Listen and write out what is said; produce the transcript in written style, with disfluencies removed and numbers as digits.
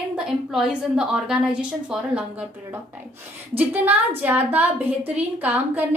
The employees in the organization for a longer period of time. जितना ज्यादा बेहतरीन काम करने।